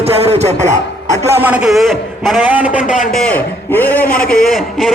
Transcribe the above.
ఎవరు చెప్పలా. అట్లా మనకి మనం ఏమనుకుంటాం అంటే ఏదో మనకి ఈ